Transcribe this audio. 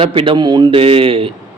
பிறப்பிடம் உண்டு.